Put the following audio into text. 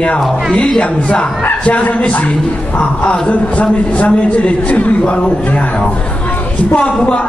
哦，伊念啥，请啥物神啊？这啥物啥物这个咒语我拢有听的哦。一半句啊。